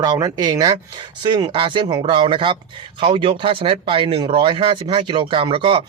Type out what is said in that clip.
เรานั่นเองนะ ซึ่งอาเซียนของเรานะครับเขายกท่า snatch ไป 155 กิโลกรัมแล้วก็